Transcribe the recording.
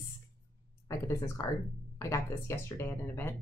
Like a business card. I got this yesterday at an event.